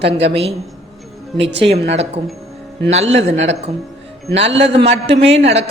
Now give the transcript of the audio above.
தங்கமே, நிச்சயம் நடக்கும். நல்லது நடக்கும். நல்லது மட்டுமே நடக்கும்.